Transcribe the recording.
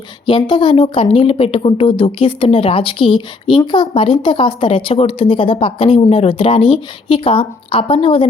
ఎంతగానో కన్నీళ్లు పెట్టుకుంటూ దుఃఖిస్తున్న రాజ్కి ఇంకా మరింత కాస్త రెచ్చగొడుతుంది కదా పక్కనే ఉన్న రుద్రాని. ఇక అపర్ణ వదిన.